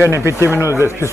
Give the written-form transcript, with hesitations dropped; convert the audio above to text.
Ane 5 minutes de.